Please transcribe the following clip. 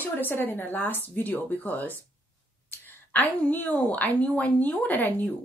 I would have said that in the last video because I knew that I knew.